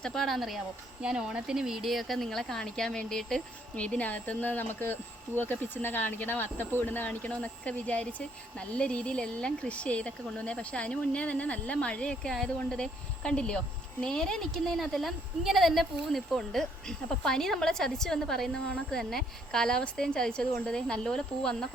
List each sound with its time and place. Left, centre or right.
0.0 s speech: centre
1.0 s speech: centre